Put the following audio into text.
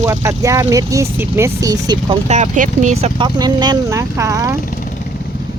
วัวตัดหญ้าเม็ด20เม็ด40ของตาเพชรมีสต็อกแน่น ๆ นะคะ